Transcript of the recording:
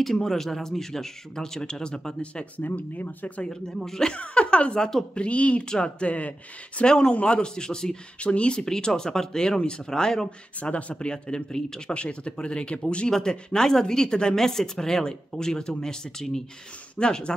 Niti moraš da razmišljaš da li će večeras da padne seks. Nema seksa jer ne može. Ali zato pričate. Sve ono u mladosti što nisi pričao sa partnerom i sa frajerom, sada sa prijateljem pričaš, pa šetate pored reke, pa uživate. Najzad vidite da je mesec prelep, pa uživate u mesečini. Znaš, zato